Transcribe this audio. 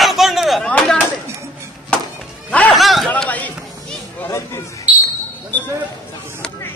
Corner.